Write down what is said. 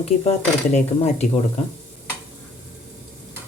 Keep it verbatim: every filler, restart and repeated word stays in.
നമുക്ക് ഈ പാത്രത്തിലേക്ക് മാറ്റി കൊടുക്കാം.